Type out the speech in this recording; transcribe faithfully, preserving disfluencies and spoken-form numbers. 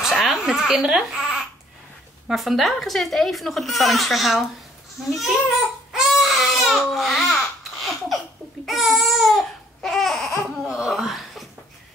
Aan met de kinderen. Maar vandaag is het even nog het bevallingsverhaal. Nog niet zien? Oh. Oh.